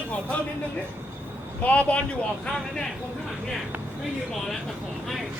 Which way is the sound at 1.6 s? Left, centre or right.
Left.